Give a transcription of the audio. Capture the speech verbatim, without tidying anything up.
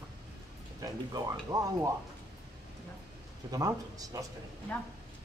And then we go on a long walk Yeah. to the mountains, no? Yeah.